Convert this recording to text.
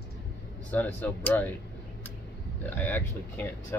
The sun is so bright that I actually can't tell.